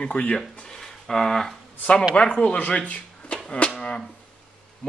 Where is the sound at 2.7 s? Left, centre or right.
Left.